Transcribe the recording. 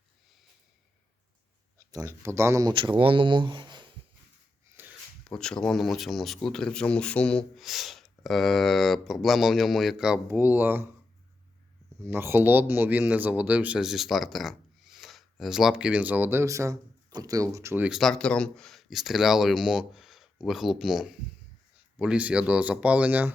Так, по даному червоному, по червоному цьому скутері, цьому суму, проблема в ньому, яка була, на холодну він не заводився зі стартера. З лапки він заводився, крутив чоловік стартером і стріляло йому вихлопну. Поліз я до запалення.